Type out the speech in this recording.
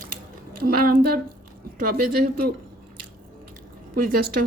বারান্দার টবে যেহেতু পুঁই গাছটা।